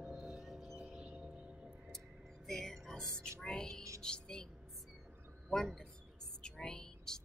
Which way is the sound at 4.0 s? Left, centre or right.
Centre.